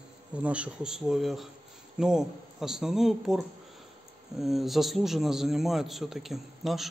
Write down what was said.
в наших условиях. Но основной упор заслуженно занимают все-таки наши.